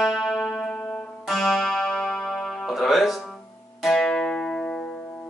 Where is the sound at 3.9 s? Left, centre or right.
Centre.